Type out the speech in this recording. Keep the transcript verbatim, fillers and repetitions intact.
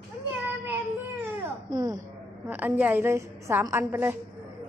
มันจะแบบนี้เลยเหรอ อืม อันใหญ่เลยสามอันไปเลย